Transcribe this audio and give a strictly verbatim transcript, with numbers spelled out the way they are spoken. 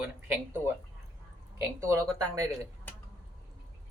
แข็งตัว แข็งตัวเราก็ตั้งได้เลย